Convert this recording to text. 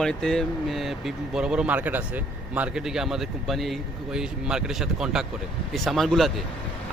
কোম্পানিতে বড় বড় মার্কেট আছে, মার্কেটে গিয়ে আমাদের কোম্পানি ওই মার্কেটের সাথে কন্ট্যাক্ট করে এই সামানগুলা দেয়।